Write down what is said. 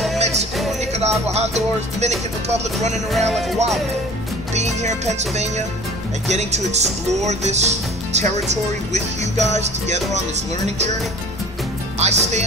Mexico, Nicaragua, Honduras, Dominican Republic, running around like a wild man. Being here in Pennsylvania and getting to explore this territory with you guys together on this learning journey, I stand.